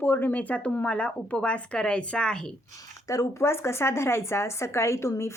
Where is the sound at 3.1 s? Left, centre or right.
Left.